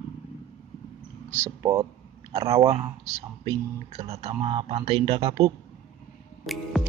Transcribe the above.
Spot rawa samping Galatama Pantai Indah Kapuk.